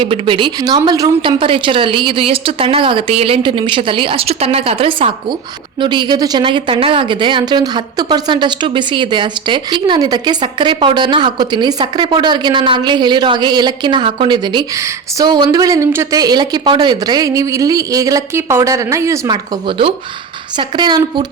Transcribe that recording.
ಬಿಡಬೇಡಿ. Normal room temperature ಅಲ್ಲಿ ಇದು ಎಷ್ಟು ತಣ್ಣಗಾಗುತ್ತೆ 7-8 ನಿಮಿಷದಲ್ಲಿ, ಅಷ್ಟು ತಣ್ಣಗಾದ್ರೆ ಸಾಕು. ನೋಡಿ, ಈಗ ಇದು ಚೆನ್ನಾಗಿ ತಣ್ಣಗಾಗಿದೆ. ಅಂದ್ರೆ ಒಂದು 10% ಅಷ್ಟು ಬಿಸಿ ಇದೆ ಅಷ್ಟೇ. ಈಗ ನಾನು ಇದಕ್ಕೆ ಸಕ್ಕರೆ ಪೌಡರ್ನ ಹಾಕೋತೀನಿ. ಸಕ್ಕರೆ ಪೌಡರ್ಗೆ ನಾನು ಆಗ್ಲೇ ಹೇಳಿರೋ ಹಾಗೆ ಏಲಕ್ಕಿನ ಹಾಕೊಂಡಿದ್ದೀನಿ. ಸೊ ಒಂದು ವೇಳೆ ನಿಮ್ ಜೊತೆ ಏಲಕ್ಕಿ ಪೌಡರ್ ಇದ್ರೆ ನೀವು ಇಲ್ಲಿ ಏಲಕ್ಕಿ ಪೌಡರ್ ಅನ್ನ ಯೂಸ್ ಮಾಡ್ಕೋಬಹುದು. ಸಕ್ಕರೆ ನಾನು ಪೂರ್ತಿ.